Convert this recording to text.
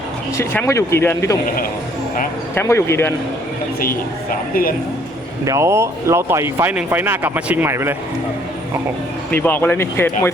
แชมป์เขาอยู่กี่เดือนพี่ตุ้ม ฮะ แชมป์เขาอยู่กี่เดือน 4-3 เดือน เดี๋ยวเราต่อยอีกไฟต์หนึ่งไฟต์หน้ากลับมาชิงใหม่ไปเลย โอ้โหนี่บอกไปเลยนี่เพจมวย